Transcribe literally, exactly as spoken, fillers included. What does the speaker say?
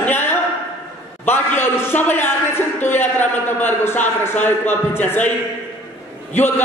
न्याय, बाँकी अरू सबै हार्नेछन्। त्यो यात्रामा तपाईँहरूको साथ र सहयोगको अपेक्षा सहित यो।